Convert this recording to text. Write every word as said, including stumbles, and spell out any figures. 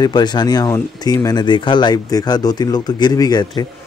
परेशानियां हो थी, मैंने देखा, लाइव देखा, दो तीन लोग तो गिर भी गए थे।